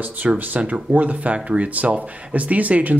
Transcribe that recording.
Service center or the factory itself, as these agents